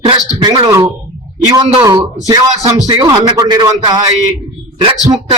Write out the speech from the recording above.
Trust Bengaluru ಈ ಒಂದು ಸೇವಾ ಸಂಸ್ಥೆಯು ಹಮ್ಮಿಕೊಂಡಿರುವಂತಹ ಈ ಡ್ರಗ್ಸ್ ಮುಕ್ತ.